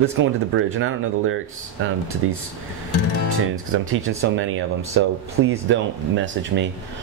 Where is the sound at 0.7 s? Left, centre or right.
Right.